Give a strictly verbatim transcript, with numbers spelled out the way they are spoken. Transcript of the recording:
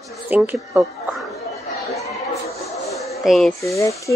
Cinco e pouco. Tem esses aqui.